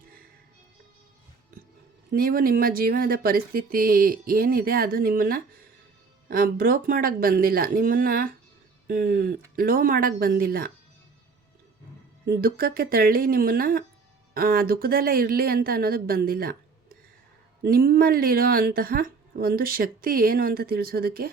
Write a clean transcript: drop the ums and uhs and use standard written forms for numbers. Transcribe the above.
ನೀವು ನಿಮ್ಮ ಜೀವನದ ಪರಿಸ್ಥಿತಿ ಏನಿದೆ ಅದು ನಿಮ್ಮನ್ನು ಬ್ರೋಕ್ ಮಾಡೋಕ್ಕೆ ಬಂದಿಲ್ಲ, ನಿಮ್ಮನ್ನು ಲೋ ಮಾಡೋಕ್ಕೆ ಬಂದಿಲ್ಲ, ದುಃಖಕ್ಕೆ ತಳ್ಳಿ ನಿಮ್ಮನ್ನು ದುಃಖದಲ್ಲೇ ಇರಲಿ ಅಂತ ಅನ್ನೋದಕ್ಕೆ ಬಂದಿಲ್ಲ. ನಿಮ್ಮಲ್ಲಿರೋ ಅಂತಹ ಒಂದು ಶಕ್ತಿ ಏನು ಅಂತ ತಿಳಿಸೋದಕ್ಕೆ.